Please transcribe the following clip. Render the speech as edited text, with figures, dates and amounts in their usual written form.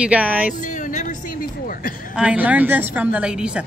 You guys. New, never seen before. I learned this from the ladies at